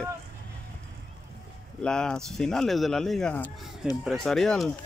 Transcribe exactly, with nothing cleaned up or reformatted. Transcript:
Las finales de la Liga Empresarial.